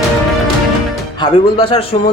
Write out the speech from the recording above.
Habibul Bashar Suman.